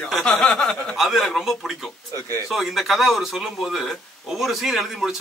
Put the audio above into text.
அது எனக்கு ரொம்ப பிடிக்கும். சோ இந்த கதை அவர் சொல்லும் போது ஒவ்வொரு சீன் எழுதி முடிச்ச.